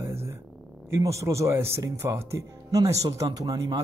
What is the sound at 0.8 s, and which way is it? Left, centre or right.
Speech, right.